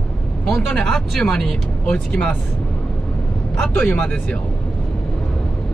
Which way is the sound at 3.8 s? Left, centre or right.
Left.